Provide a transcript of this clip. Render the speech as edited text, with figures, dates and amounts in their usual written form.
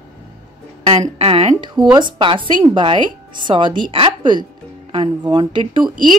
An ant who was passing by saw the apple and wanted to eat.